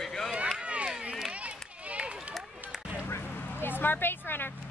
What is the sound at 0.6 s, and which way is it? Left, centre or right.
Run, right.